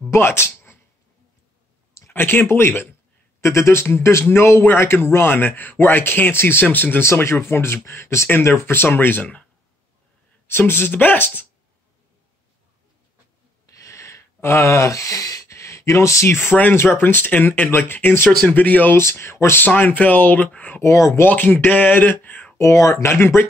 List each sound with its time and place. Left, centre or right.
0.1 s a sound: left
2.1 s speech: left
3.3 s speech: left
7.1 s speech: left
10.4 s speech: left
13.7 s a sound: left
16.7 s speech: left
18.9 s speech: left
19.6 s speech: left
20.8 s speech: left
21.2 s speech: left
21.6 s a sound: left
22.6 s speech: left
23.1 s speech: left